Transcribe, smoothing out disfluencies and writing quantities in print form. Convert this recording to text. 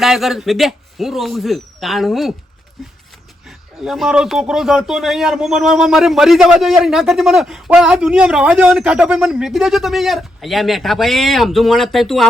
કર મેં દે, હું રોવું છું તાણ હું. એટલે મારો છોકરો જળતો નહીં યાર, મોમનમાં મારે મરી જવા દો યાર, એના કરતી મને ઓય આ દુનિયામાં રવા દો અને કાટાભાઈ, મને મેકી દેજો તમે યાર. અલ્યા મેઠા ભાઈ, સમજુ માણસ થઈ તું.